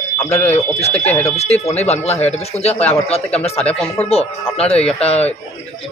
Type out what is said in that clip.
আমরা অফিস থেকে, head office থেকে ফোন আইবো। আমি বললাম, হেড অফিস কোন জায়গায়? কয়, আগরতলা থেকে আমরা স্যারে ফোন করবো, আপনার এই একটা।